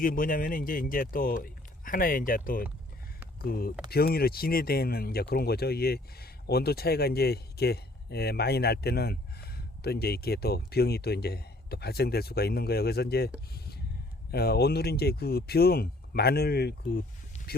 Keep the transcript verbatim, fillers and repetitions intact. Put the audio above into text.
이게 뭐냐면은 이제 이제 또 하나의 이제 또 그 병으로 진행되는 이제 그런 거죠. 이게 온도 차이가 이제 이렇게 예, 많이 날 때는 또 이제 이렇게 또 병이 또 이제 또 발생될 수가 있는 거예요. 그래서 이제 어, 오늘은 이제 그 병, 마늘 그.